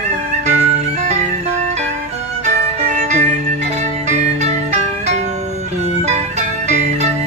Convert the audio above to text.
(no speech)